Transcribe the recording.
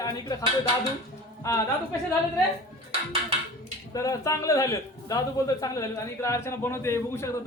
आणि इकडे खातोय दादू. हा दादू, कसे झालेत रे? तर चांगले झाले, दादू बोलतोय चांगले झाले. आणि इकडे अर्चना बनवते, बघू शकता.